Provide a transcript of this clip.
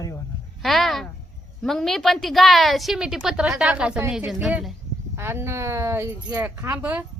हा, मग मी पण ती शिमिटी पत्र टाकायचं नियोजन धरलंय. आणि हे खांब.